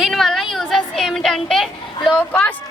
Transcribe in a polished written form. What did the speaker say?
దీనివల్ల యూజెస్ ఏమిటంటే లో కాస్ట్.